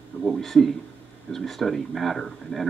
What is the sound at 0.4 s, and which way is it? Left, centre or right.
Speech, centre.